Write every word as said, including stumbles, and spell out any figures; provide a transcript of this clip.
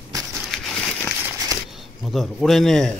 まだある。俺ね。